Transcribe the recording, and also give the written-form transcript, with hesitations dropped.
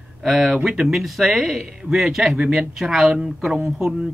វីតាមីន C វាចេះវាមានច្រើនក្រុមហ៊ុន។